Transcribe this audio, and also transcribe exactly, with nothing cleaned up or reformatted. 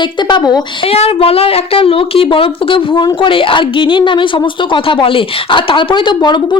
দেখতে পাবো আর বলার একটা লোকই বড়বাবুকে ফোন করে আর গিনির নামে সমস্ত কথা বলে, আর তারপরে তো বড়বাবু।